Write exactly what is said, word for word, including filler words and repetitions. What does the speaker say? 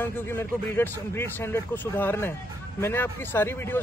क्योंकि मेरे को breeder breed standard को सुधारना है। मैंने आपकी सारी वीडियोस।